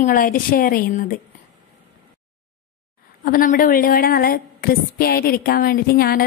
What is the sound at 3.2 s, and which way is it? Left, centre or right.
A woman's voice, left.